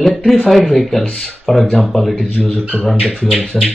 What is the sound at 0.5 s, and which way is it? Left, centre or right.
Speech, centre.